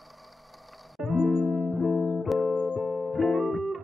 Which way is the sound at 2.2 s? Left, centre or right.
Centre.